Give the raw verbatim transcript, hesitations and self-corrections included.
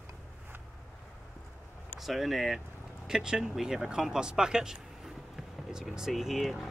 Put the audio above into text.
So in our kitchen we have a compost bucket, as you can see here.